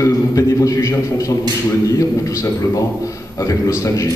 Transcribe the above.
Vous peignez vos sujets en fonction de vos souvenirs ou tout simplement avec nostalgie?